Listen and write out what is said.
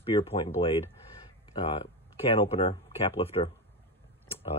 Spearpoint blade, can opener, cap lifter.